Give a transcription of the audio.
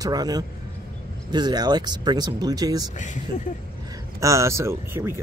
Toronto. Visit Alex, bring some Blue Jays. So here we go.